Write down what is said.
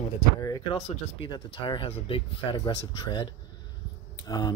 With the tire. It could also just be that the tire has a big, fat, aggressive tread.